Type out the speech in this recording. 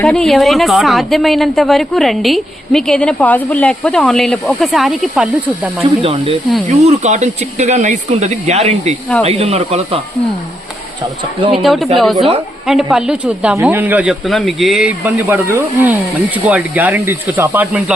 కానీ ఎవరైనా సాధ్యమైనంత వరకు రండి. మీకు ఏదైనా పాసిబుల్ లేకపోతే ఆన్లైన్ లో ఒకసారికి పళ్ళు చూద్దాం. చూపిద్దామండి. ప్యూర్ కాటన్, చిక్కగా నైస్ ఉంటది, గ్యారంటీ. 5.5 కొలత, చాలా చక్కగా. Without blouse and పళ్ళు చూద్దాము. జెన్యున్ గా చెప్తున్నా, మీకు ఏ ఇబ్బంది పడదు. మంచి క్వాలిటీ, గ్యారంటీ ఇచ్చుకోవచ్చు అపార్ట్మెంట్.